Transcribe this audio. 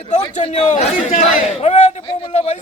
దౌర్జన్యం. ప్రైవేటు భూముల్లో.